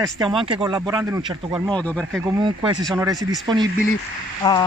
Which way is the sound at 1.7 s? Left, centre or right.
Centre.